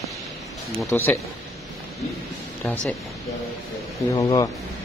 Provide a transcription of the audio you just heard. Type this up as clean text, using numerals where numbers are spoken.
Mutu sik. Udah sik. Nggih, monggo.